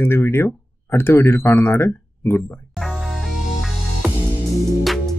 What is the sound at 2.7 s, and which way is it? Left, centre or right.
Music, centre.